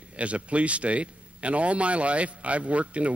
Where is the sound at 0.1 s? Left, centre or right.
Right.